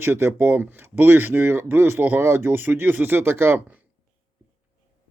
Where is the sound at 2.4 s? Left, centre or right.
Right.